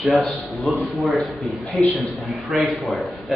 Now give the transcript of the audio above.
Just look for it, be patient, and pray for it.